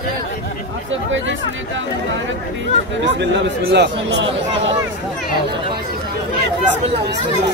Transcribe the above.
आप सबको जश्न का मुबारक पेश। बिस्मिल्लाह बिस्मिल्लाह।